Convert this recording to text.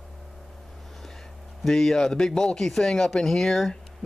The big bulky thing up in here,